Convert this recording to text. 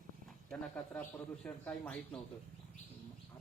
त्यांना कचरा, प्रदूषण काही माहीत नव्हतं.